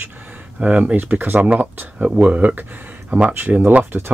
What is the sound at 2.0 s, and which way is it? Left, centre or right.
Speech, right.